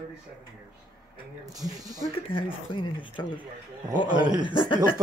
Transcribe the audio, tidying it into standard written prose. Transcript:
Look at how he's cleaning his toes. Oh, and he steals.